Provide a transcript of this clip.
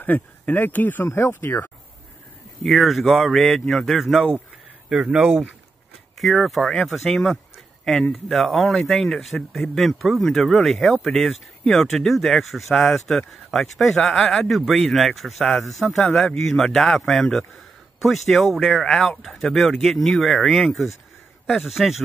And that keeps them healthier. Years ago I read, you know, there's no cure for emphysema. And the only thing that's been proven to really help it is, you know, to do the exercise, to, like, especially I do breathing exercises. Sometimes I have to use my diaphragm to push the old air out to be able to get new air in, because that's essentially